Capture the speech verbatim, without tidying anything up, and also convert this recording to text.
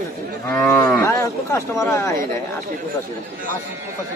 না, কাস্টমার আহে নাই, আশি পঁচাশি। আশি পঁচাশি।